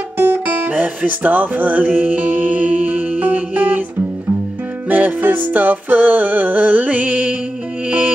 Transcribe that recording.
Mephistopheles, Mephistopheles.